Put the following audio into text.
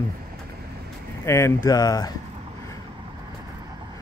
And